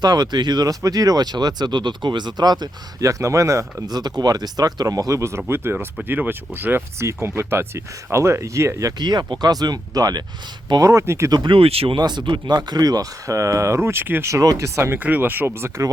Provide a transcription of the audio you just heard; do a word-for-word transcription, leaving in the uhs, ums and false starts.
Ставити гідророзподілювач, але це додаткові затрати. Як на мене, за таку вартість трактора могли би зробити розподілювач уже в цій комплектації. Але є як є, показуємо далі. Поворотники дублюючі у нас ідуть на крилах. Е, Ручки, широкі самі крила, щоб закривати.